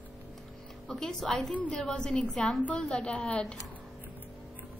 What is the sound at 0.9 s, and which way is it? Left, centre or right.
Speech, centre.